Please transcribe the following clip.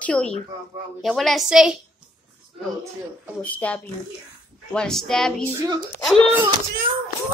Kill you. Yeah, what I say? I'm gonna stab you. Wanna stab you? Chill.